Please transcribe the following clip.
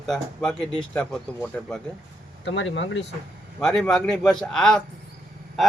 હતા, બાકી ડિસ્ટાફ હતું મોટે ભાગે. તમારી માંગણી શું? મારી માગણી બસ આ.